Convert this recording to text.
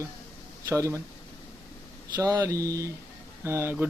Sorry म्हण, sorry. हां, good.